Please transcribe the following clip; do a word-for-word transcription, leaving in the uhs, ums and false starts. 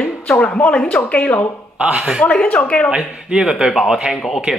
做男，我寧願做基佬，啊！我寧願做基佬。誒呢一個對白我聽過，屋企人。